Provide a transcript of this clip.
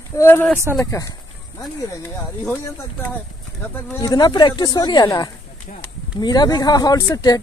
अरे साले का नहीं गिरेंगे यार, ये हो ही नहीं सकता है जब तक इतना प्रैक्टिस हो गया ना। मीरा बिघा हॉल से।